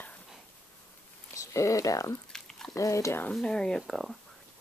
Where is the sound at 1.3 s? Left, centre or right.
Left.